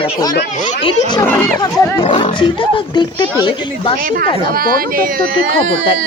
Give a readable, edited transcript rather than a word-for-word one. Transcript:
পড়ল। এদিন সকালে খাঁচার ভেতর চিতাবাঘ দেখতে পেয়ে বাসিন্দারা বন দপ্তরকে খবর দেন।